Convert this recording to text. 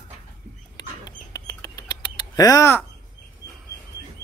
Ya.